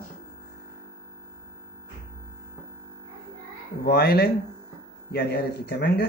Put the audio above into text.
Violin يعني آلة الكمانجة.